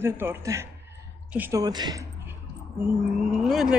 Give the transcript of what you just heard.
Торты. То, что вот, ну и для